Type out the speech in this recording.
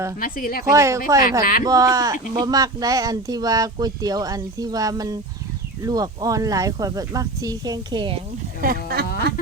มาซื้อแล้วก็ ค่อย อยากเอาไป ค่อยผัด ฝากร้าน บ่มักได้อันที่ว่าก๋วยเตี๋ยวอันที่ว่ามันลวกอ่อนหลายค่อยผัดมักสีแข็งๆ อ๋อ